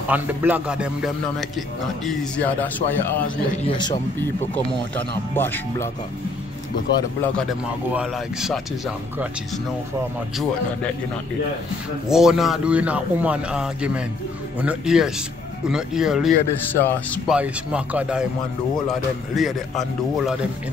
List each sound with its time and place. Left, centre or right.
0.1 s a man's voice: centre
4.6 s speech: centre
7.9 s a man's voice: centre
12.1 s a man's voice: centre
16.7 s speech: centre
17.3 s a man's voice: centre